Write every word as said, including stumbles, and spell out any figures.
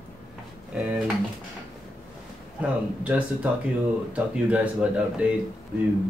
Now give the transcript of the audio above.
And now, just to talk you talk to you guys about the update, we've